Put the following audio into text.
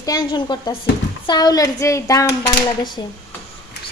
Tension করতেছি, চাউলের যেই দাম বাংলাদেশে।